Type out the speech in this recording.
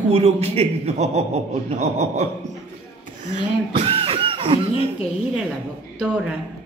Juro que no, no. Miente. Tenía que ir a la doctora.